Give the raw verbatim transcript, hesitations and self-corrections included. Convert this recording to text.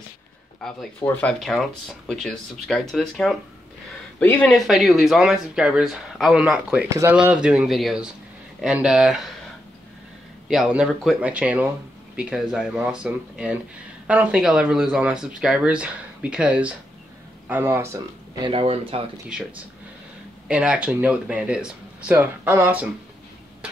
I have like four or five counts, which is subscribed to this count. But even if I do lose all my subscribers, I will not quit, because I love doing videos. And, uh, yeah, I will never quit my channel because I am awesome. And I don't think I'll ever lose all my subscribers because I'm awesome. And I wear Metallica t-shirts. And I actually know what the band is. So, I'm awesome.